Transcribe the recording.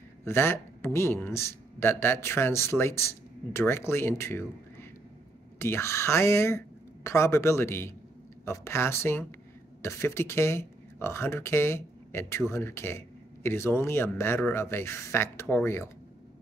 That means that that translates directly into the higher probability of passing the 50K, 100K, and 200K. It is only a matter of a factorial.